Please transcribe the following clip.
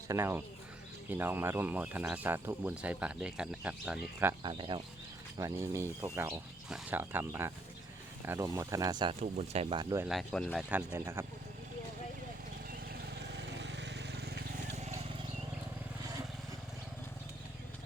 Channel พี่น้องมาร่วมโมทนาสาธุบุญใส่บาตรด้วยกันนะครับ ตอนนี้พระมาแล้ว วันนี้มีพวกเราชาวธรรมมา ร่วมโมทนาสาธุบุญใส่บาตรด้วยหลายคนหลายท่านเลยนะครับ